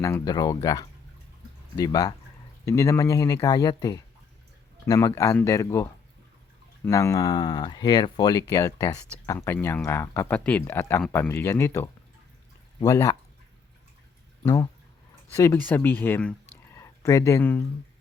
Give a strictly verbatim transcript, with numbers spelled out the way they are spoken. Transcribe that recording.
Ng droga. 'Di ba? Hindi naman niya hinikayat eh na mag-undergo ng ah, hair follicle test ang kanyang ah, kapatid at ang pamilya nito. Wala. No? So ibig sabihin, pwedeng.